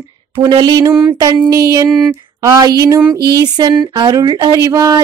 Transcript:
புனலினும் தண்ணியன் ஆயினும் ஈசன் அருள் அறிவார்.